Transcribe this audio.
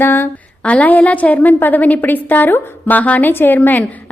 అలా ఎలా చైర్మన్ పదవిని ఇప్పుడు ఇస్తారు? మహానే చైర్మన్.